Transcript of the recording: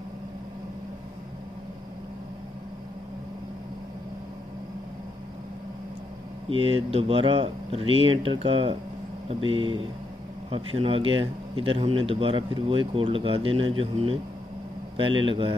ये दोबारा री एंटर का अभी ऑप्शन आ गया है। इधर हमने दोबारा फिर वही कोड लगा देना है जो हमने पहले लगाया।